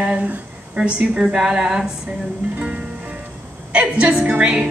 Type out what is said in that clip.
And we're super badass, and it's just great.